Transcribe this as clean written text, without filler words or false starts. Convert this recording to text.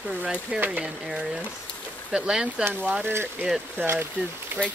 For riparian areas. If it lands on water, it just breaks.